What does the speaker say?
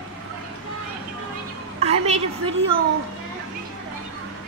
I made a video.